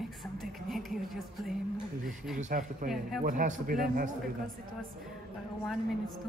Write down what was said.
Make some technique, you just play move. You just have to play. Yeah, what has to be done has to be done. Because it was 1 minute, 2.